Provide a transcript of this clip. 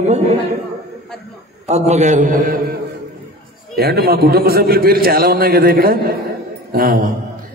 పద్మ గారు. ఏమంటే మా కుటుంబ సభ్యుల పేరు చాలా ఉన్నాయి కదా ఇక్కడ.